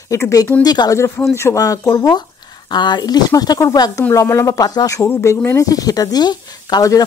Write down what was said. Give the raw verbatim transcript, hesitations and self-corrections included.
একটু বেগুন দিয়ে কালো জিরা ফোড়ন করবো। আর ইলিশ মাছটা করবো একদম লম্বা লম্বা পাতলা সরু বেগুন এনেছি, সেটা দিয়ে কালো জিরা।